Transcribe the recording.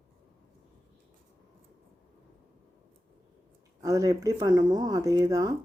அதில் எப்படி பண்ணமோ அதே தான்.